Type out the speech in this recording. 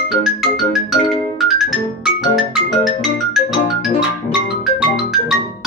(no speech)